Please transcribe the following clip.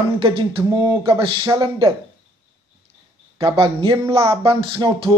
Ka jingthmu kaba shalyndet, kaba ngim lah ban sngewthuh.